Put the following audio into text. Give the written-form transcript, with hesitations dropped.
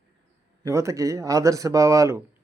యువతకి ఆదర్శ భావాలు.